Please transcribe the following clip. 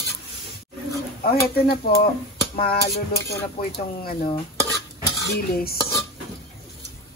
Oh, heto na po. Maluluto na po itong ano, dilis.